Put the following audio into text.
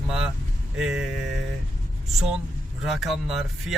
Son rakamlar, fiyat.